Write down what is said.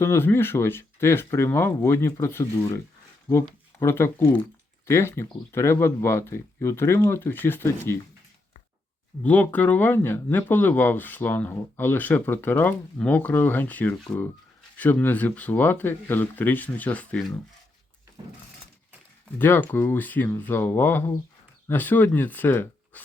Бетонозмішувач теж приймав водні процедури, бо про таку техніку треба дбати і утримувати в чистоті. Блок керування не поливав з шлангу, а лише протирав мокрою ганчіркою, щоб не зіпсувати електричну частину. Дякую усім за увагу. На сьогодні це